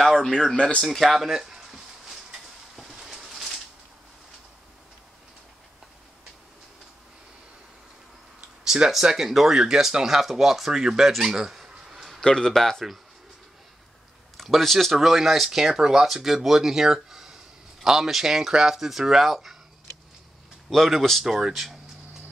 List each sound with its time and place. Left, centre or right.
0.0 s a sound: centre
0.6 s speech: left
0.8 s a sound: centre
8.6 s speech: centre
12.2 s speech: centre
14.3 s speech: centre
20.7 s speech: centre